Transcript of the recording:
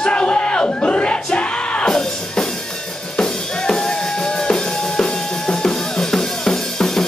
I will Richards!